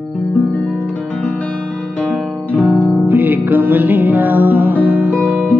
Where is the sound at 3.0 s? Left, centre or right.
Right.